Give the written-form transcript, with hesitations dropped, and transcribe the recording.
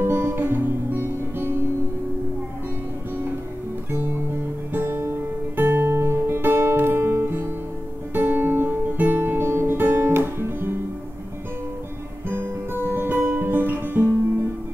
(no speech)